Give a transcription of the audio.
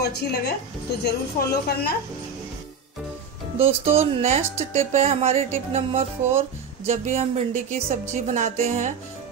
अच्छी लगे तो ज़रूर फॉलो करना। दोस्तों नेक्स्ट टिप है हमारी टिप नंबर 4। जब भी हम भिंडी की सब्जी बनाते हैं।